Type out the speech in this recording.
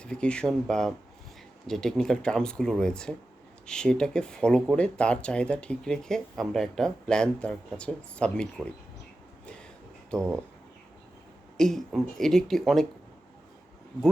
Specification বা যে technical টার্মসগুলো রয়েছে সেটাকে ফলো করে তার চাহিদা ঠিক রেখে আমরা একটা প্ল্যান তার কাছে সাবমিট করি। তো এটি একটি অনেক।